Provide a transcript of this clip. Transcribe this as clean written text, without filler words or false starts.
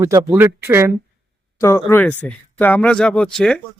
Bullet train তো রয়েছে। তো আমরা যাব হচ্ছে।